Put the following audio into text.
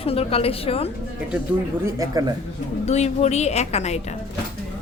সুন্দর কালেকশন। এটা 2 ভরি 1 আনা। 2 ভরি 1 আনা এটা।